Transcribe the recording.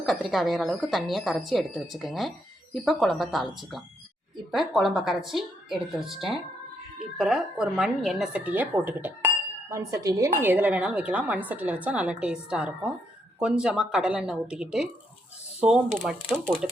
கத்திரிக்காய் வேகிற அளவுக்கு தண்ணியை கரைச்சி எடுத்து வச்சுக்கோங்க. இப்போ குழம்ப தாளிச்சிக்கலாம். இப்போ குழம்ப கரைச்சி எடுத்து வச்சுட்டேன். இப்போ ஒரு மண் எண்ணெய் சட்டியை போட்டுக்கிட்டேன். மண் சட்டிலேயே நீங்கள் எதில் வேணாலும் வைக்கலாம். மண் சட்டியில் வச்சா நல்லா டேஸ்ட்டாக இருக்கும். கொஞ்சமாக கடலெண்ணெய் ஊற்றிக்கிட்டு சோம்பு மட்டும் போட்டு.